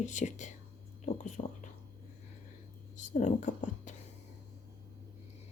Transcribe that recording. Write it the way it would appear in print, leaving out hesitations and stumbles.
Bir çift 9 oldu. Sıramı kapattım.